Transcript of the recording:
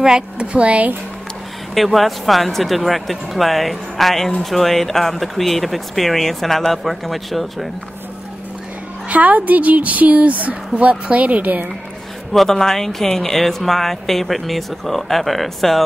Direct the play? It was fun to direct the play. I enjoyed the creative experience, and I love working with children. How did you choose what play to do? Well, The Lion King is my favorite musical ever, so